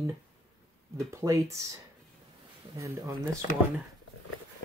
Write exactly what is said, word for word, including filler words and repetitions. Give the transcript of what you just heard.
The plates, and on this one,